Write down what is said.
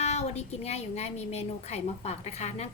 วันนี้กินง่ายอยู่ง่ายมีเมนูไข่มาฝากนะคะนั่น